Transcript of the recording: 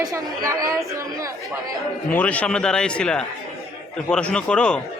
মোড়ের সামনে দাঁড়াইছিলা। তুমি পড়াশোনা করো?